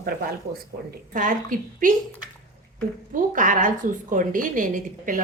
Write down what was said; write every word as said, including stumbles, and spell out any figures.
కొబ్బరి పాలు పోసుకోండి. ఒకసారి తిప్పి ఉప్పు కారాలు చూసుకోండి. నేను ఇది పిల్లలు.